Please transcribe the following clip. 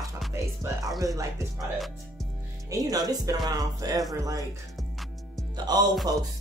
My face, but I really like this product. And you know, this has been around forever. Like, the old folks.